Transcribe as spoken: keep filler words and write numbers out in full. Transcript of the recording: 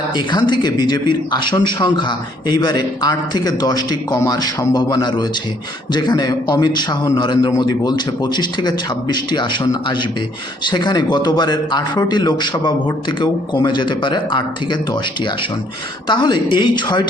এখান থেকে বিজেপির আসন সংখ্যা এইবারে আট থেকে দশটি কমার সম্ভাবনা রয়েছে, যেখানে অমিত শাহ, নরেন্দ্র মোদী বলছে পঁচিশ থেকে ছাব্বিশটি আসন আসবে, সেখানে গতবারের আঠেরোটি লোকসভা ভোট থেকেও কমে যেতে পারে আট থেকে দশটি আসন। তাহলে এই ছয়টি।